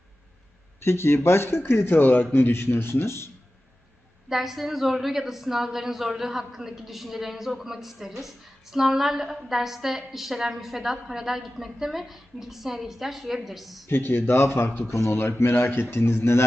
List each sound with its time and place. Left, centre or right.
0.8 s speech: left
2.0 s a man's voice: left
4.3 s a woman's voice: centre
13.8 s speech: left
14.8 s speech: left
15.2 s speech: left